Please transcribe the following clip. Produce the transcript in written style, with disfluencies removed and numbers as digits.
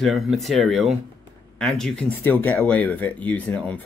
Material, and you can still get away with it using it on.